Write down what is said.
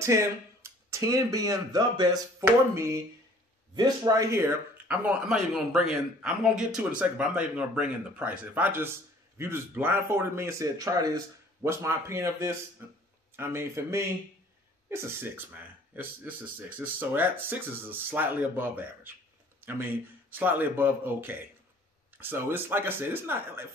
10, 10 being the best for me. This right here, I'm not even gonna bring in, I'm gonna get to it in a second, but I'm not even gonna bring in the price. If you just blindfolded me and said, try this, what's my opinion of this? I mean, for me, it's a 6, man. It's a 6. So that 6 is a slightly above average. I mean, slightly above okay. So it's like I said, it's not like